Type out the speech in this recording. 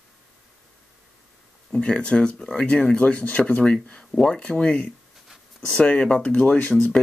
Okay, it says, again, in Galatians chapter 3, what can we say about the Galatians?